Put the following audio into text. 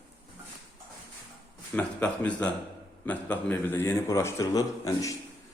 Mətbəximiz də, mətbəx mebeli də yeni quraşdırılıb. Yəni.